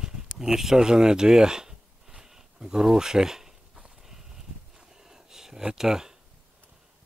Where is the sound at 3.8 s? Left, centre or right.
Centre.